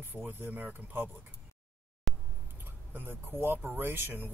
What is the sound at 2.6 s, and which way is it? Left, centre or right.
Speech, right.